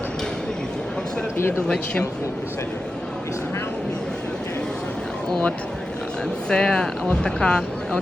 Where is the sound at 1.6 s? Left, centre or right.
Centre.